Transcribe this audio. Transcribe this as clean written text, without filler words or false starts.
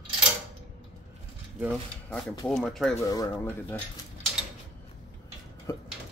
Go. I can pull my trailer around. Look at that.